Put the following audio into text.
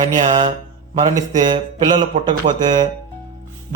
కన్య మరణిస్తే పిల్లలు పుట్టకపోతే.